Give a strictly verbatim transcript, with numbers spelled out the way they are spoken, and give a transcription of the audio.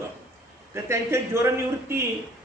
तर त्यांच्या ज्वरनिवृत्ती.